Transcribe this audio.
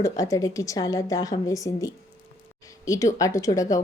అతడికి చాలా దాహం వేసింది. ఇటు అటు చూడగా.